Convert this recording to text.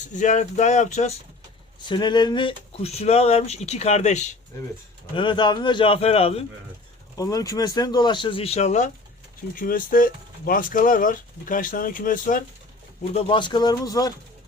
Ziyareti daha yapacağız. Senelerini kuşçuluğa vermiş iki kardeş. Evet. Mehmet abim ve Cafer abim. Evet. Onların kümeslerini dolaşacağız inşallah. Şimdi kümeste baskalar var. Birkaç tane kümes var. Burada baskalarımız var.